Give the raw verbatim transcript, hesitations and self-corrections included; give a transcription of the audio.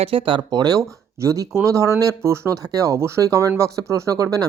গেছে। তারপরেও যদি কোনো ধরনের প্রশ্ন থাকে, অবশ্যই কমেন্ট বক্সে প্রশ্ন করবেন।